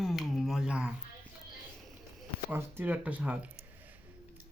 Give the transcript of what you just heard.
মজা, অস্থির একটা স্বাদ।